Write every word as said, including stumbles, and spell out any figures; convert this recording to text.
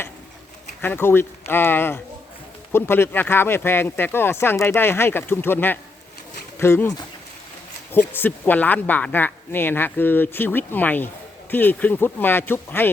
ขณะโควิดอ่า ผลผลิตราคาไม่แพง แต่ก็สร้างรายได้ให้กับชุมชนฮะ ถึง หกสิบ กว่าล้านบาทนะฮะนี่นะฮะคือชีวิตใหม่ที่คริงพุทธมาชุบให้